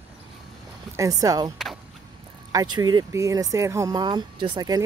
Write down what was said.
And so I treated being a stay-at-home mom just like any